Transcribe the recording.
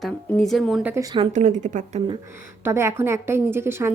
নিজের মনটাকে সান্ত্বনা দিতে পারতাম না। তবে এখন একটাই নিজেকে।